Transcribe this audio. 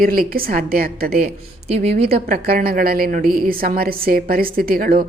ಇರಲಿಕ್ಕೆ ಸಾಧ್ಯ ಆಗ್ತದೆ. ಈ ವಿವಿಧ ಪ್ರಕರಣಗಳಲ್ಲಿ ನೋಡಿ, ಈ ಸಮಸ್ಯೆ ಪರಿಸ್ಥಿತಿಗಳು.